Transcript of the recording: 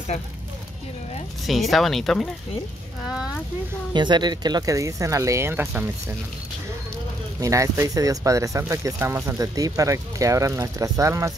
Quiero ver. Sí, está bonito, mira. Mira. Ah, sí, está bonito. Piensa qué es lo que dicen las leyendas también. Mira, esto dice: Dios Padre Santo, aquí estamos ante ti para que abran nuestras almas.